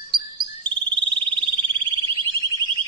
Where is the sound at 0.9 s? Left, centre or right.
Centre.